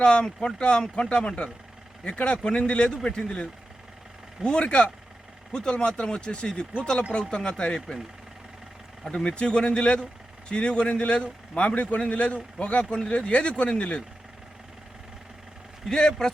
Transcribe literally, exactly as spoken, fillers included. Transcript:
కొంటాం కొంటాం కొంటామంటారు. ఎక్కడా కొనింది లేదు, పెట్టింది లేదు. ఊరిక కూతలు మాత్రం వచ్చేసి ఇది కూతల ప్రభుత్వంగా తయారైపోయింది. అటు మిర్చి కొనింది లేదు, చీనీ కొనింది లేదు, మామిడి కొనింది లేదు, పొగా కొనింది లేదు, ఏది కొనింది లేదు. ఇదే.